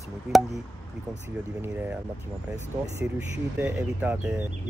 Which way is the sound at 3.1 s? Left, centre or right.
Centre.